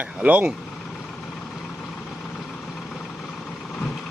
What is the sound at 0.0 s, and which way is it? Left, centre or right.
Speech, centre.